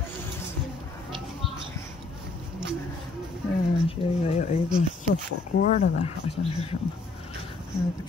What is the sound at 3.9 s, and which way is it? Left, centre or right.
Speech, left.